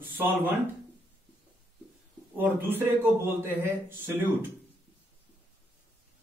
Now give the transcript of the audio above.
Solvent और दूसरे को बोलते हैं सोल्यूट।